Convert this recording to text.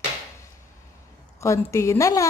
Konti na lang.